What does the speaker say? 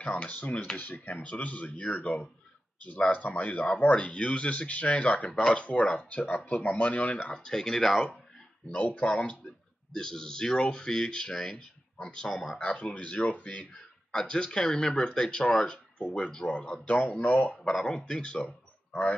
Account as soon as this shit came out. So this is a year ago, which is last time I used it. I've already used this exchange. I can vouch for it. I've put my money on it. I've taken it out. No problems. This is zero fee exchange. I'm talking about absolutely zero fee. I just can't remember if they charge for withdrawals. I don't know, but I don't think so. All right.